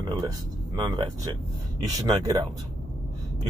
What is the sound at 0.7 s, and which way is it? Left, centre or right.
Speech, centre.